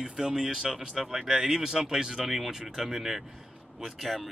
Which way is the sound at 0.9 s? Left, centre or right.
Centre.